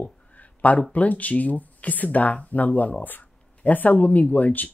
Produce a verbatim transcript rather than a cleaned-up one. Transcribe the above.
para o plantio que se dá na lua nova. Essa lua minguante.